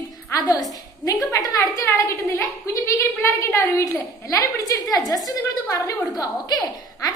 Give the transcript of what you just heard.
Others. നിങ്ങൾക്ക് പെട്ടെന്ന് അടുത്തൊരാളെ കിട്ടുന്നില്ലേ? കുഞ്ഞു പീക്കിരി പിള്ളേരൊക്കെ ഉണ്ടാവും വീട്ടില്, എല്ലാരും പിടിച്ചിരുത്തുക, ജസ്റ്റ് നിങ്ങളൊന്ന് പറഞ്ഞു കൊടുക്കുക. ഓക്കെ.